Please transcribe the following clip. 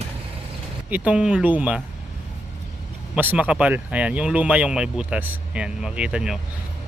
Itong luma, mas makapal. Ayan, yung luma yung may butas. Ayan, makikita nyo.